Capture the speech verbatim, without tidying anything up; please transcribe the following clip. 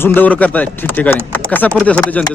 दौरा करताय ठिकठिकाणी, कसा प्रतिसाद आहे जनतेचा?